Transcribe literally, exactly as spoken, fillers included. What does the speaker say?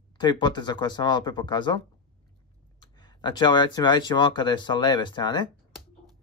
Tri poteza koja sam malo pre pokazao. Znači, evo, recimo, radit ćemo ono kada je sa leve strane.